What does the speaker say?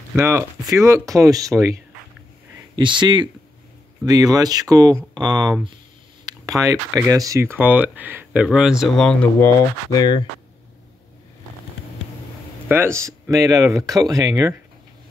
Now, if you look closely, you see the electrical pipe, I guess you call it, that runs along the wall there. That's made out of a coat hanger.